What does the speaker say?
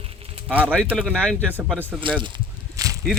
ఆ రైతులకు న్యాయం చేసే పరిస్థితి లేదు. ఇది.